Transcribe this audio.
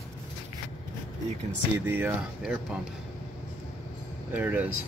You can see the air pump. There it is.